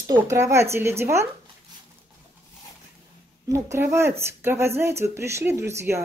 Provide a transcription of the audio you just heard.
Что, кровать или диван? Ну, кровать, знаете, вот пришли друзья.